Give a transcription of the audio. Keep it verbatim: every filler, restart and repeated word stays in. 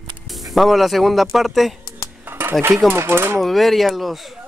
Vamos a la segunda parte. Aquí, como podemos ver, ya los